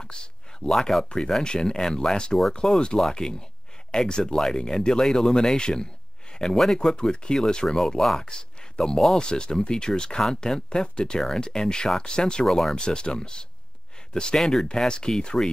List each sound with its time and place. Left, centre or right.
0.0 s a sound: left
0.7 s speech: centre
1.4 s speech: left
11.1 s speech: centre
12.4 s speech: centre
12.7 s speech: left